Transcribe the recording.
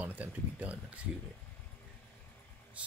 Wanted them to be done, excuse me.